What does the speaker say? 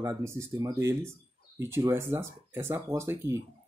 No sistema deles e tirou essa aposta aqui.